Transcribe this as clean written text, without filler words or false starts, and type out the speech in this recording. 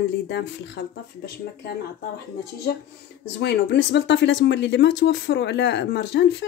الليدام في الخلطة باش ما كان عطى واحد النتيجة زوينة. وبالنسبة للطافلات هما اللي ما توفروا على مرجان.